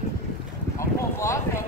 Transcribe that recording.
I'll pull Blanco.